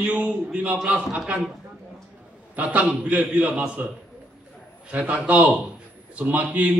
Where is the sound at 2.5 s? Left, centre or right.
Centre.